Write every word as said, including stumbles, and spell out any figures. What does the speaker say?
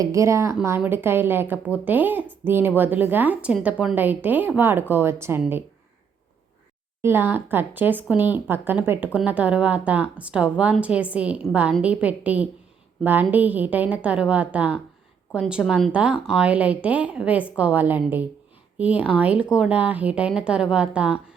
దగ్గర మామిడికాయ లేకపోతే దీని బదులుగా చింతపండు అయితే వాడుకోవచ్చండి. ఇలా కట్ చేసుకుని పక్కన పెట్టుకున్న తరువాత స్టవ్ ఆన్ చేసి బాండీ పెట్టి, బాండీ హీట్ అయిన తరువాత కొంచెమంతా ఆయిల్ అయితే వేసుకోవాలండి. ఈ ఆయిల్ కూడా హీట్ అయిన తర్వాత.